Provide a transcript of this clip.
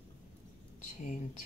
Chain